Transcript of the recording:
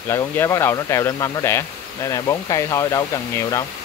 Là con dế bắt đầu nó trèo lên mâm nó đẻ. Đây nè, 4 khay thôi, đâu cần nhiều đâu.